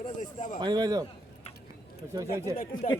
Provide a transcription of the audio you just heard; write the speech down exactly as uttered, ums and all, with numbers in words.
পানি বাই যাও। হয়েছে, হয়েছে, হয়েছে।